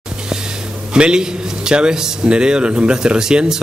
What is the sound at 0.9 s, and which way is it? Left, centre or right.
Speech, centre.